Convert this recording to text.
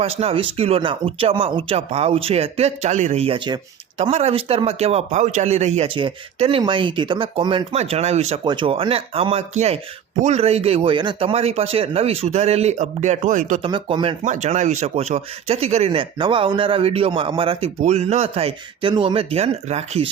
કપાસના 20 કિલોના ઊંચામાં ઊંચા ભાવ છે તે ચાલી રહ્યા છે. તમારા વિસ્તારમાં કેવા ભાવ ચાલી રહ્યા છે તેની માહિતી તમે કોમેન્ટમાં જણાવી શકો છો અને આમાં ક્યાંય ભૂલ રહી ગઈ હોય અને તમારી પાસે નવી સુધારેલી અપડેટ હોય તો તમે કોમેન્ટમાં જણાવી શકો છો, જેથી કરીને નવા આવનારા વિડીયોમાં અમારાથી ભૂલ ન થાય તેનું અમે ધ્યાન રાખીશું.